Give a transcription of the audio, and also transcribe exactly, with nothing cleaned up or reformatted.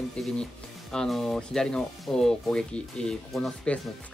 的に、あのー、左の攻撃、ここのスペースの使